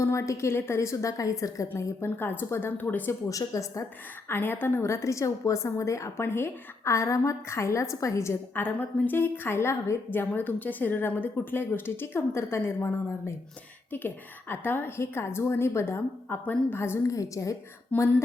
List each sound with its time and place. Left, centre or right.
0.0 s a woman's voice: left
3.1 s a woman's voice: left
4.3 s a woman's voice: left
8.5 s a woman's voice: left
17.9 s a woman's voice: left